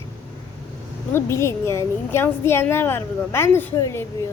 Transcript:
Bunu bilin yani. İmkansız diyenler var buna. Ben de söylemiyorum.